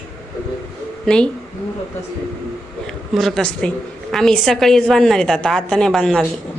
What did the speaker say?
नाही, मुहूर्त असते. आम्ही सकाळीच बांधणार आहेत आता, आता नाही बांधणार.